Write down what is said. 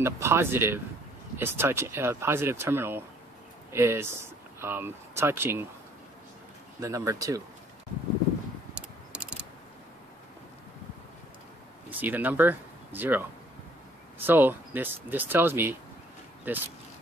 The positive is touch. Positive terminal is touching the number 2. You see the number 0. So this tells me this.